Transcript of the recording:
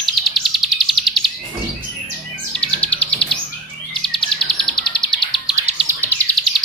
(no speech)